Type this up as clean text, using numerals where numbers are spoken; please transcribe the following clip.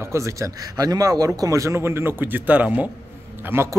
Urakoze cyane. Hanyuma wari ukomeje n'ubundi no ku gitaramo, amakuru.